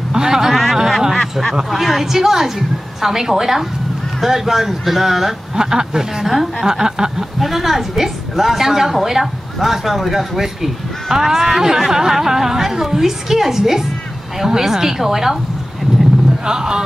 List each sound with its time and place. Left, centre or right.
0.1 s a sound: centre
0.5 s a sound: centre
1.7 s a woman's voice: centre
5.6 s speech: right
6.2 s speech: centre
6.6 s speech: right
7.3 s speech: centre
16.4 s speech: right